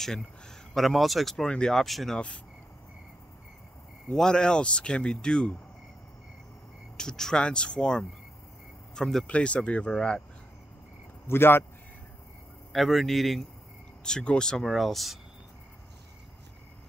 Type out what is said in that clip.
But I'm also exploring the option of what else can we do to transform from the place that we were at without ever needing to go somewhere else.